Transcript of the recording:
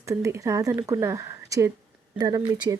రాదనుకున్న ధనం మీ చేతి.